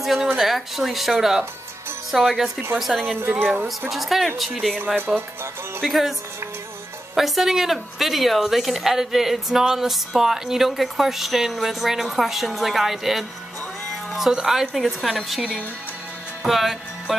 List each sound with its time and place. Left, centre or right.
0.0 s a woman's voice: centre
3.2 s speech: right
3.9 s speech: centre
4.9 s speech: right
5.8 s speech: centre
7.2 s speech: centre
16.4 s speech: centre